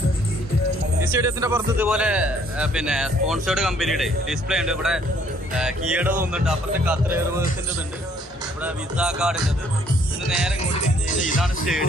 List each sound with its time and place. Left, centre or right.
1.1 s a man's voice: centre
8.6 s a man's voice: centre
10.7 s music: left
11.4 s a man's voice: centre